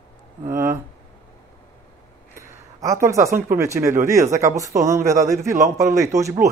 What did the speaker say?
A atualização que prometia melhorias acabou se tornando um verdadeiro vilão para o leitor de Blu.